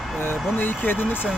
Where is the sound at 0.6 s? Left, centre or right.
Left.